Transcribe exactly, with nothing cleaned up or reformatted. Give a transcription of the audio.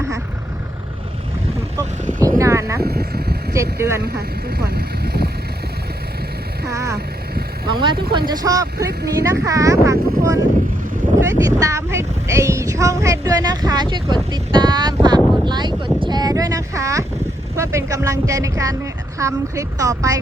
นะคะ ก็อีกนานนะ เจ็ดเดือนค่ะทุกคน ค่ะ หวังว่าทุกคนจะชอบคลิปนี้นะคะฝากทุกคน ช่วยติดตามให้ไอช่องให้ด้วยนะคะ ช่วยกดติดตาม ฝากกดไลค์กดแชร์ด้วยนะคะ เพื่อเป็นกำลังใจในการทำคลิปต่อไป